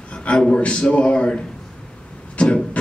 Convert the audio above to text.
I worked so hard to